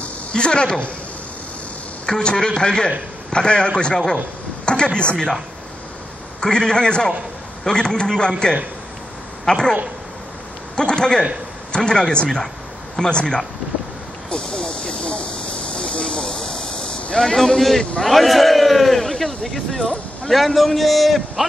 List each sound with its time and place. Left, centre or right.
0.3 s a man's voice: left
2.0 s a man's voice: centre
6.4 s a man's voice: centre
10.8 s a man's voice: left
13.0 s a man's voice: left
14.3 s snake: centre
15.7 s a sound: centre
17.4 s a man's voice: centre